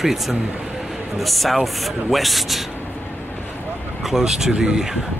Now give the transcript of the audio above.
It's in the southwest, close to the